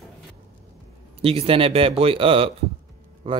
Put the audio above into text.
You can stand that bad boy up.